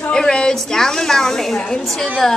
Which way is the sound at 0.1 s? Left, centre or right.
Centre.